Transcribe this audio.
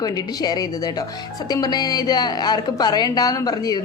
വേണ്ടിയിട്ട് ഷെയർ ചെയ്തത് കേട്ടോ. സത്യം പറഞ്ഞു കഴിഞ്ഞാൽ ഇത് ആർക്കും പറയണ്ടെന്നും പറഞ്ഞിരുന്നു.